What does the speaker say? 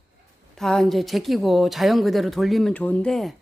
다 이제 제끼고 자연 그대로 돌리면 좋은데.